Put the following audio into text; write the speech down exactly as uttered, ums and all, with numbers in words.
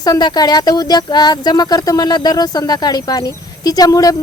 संध्याकाळी आता उद्या आज जमा करतो मला दररोज संध्याकाळी पाणी, तिच्यामुळे.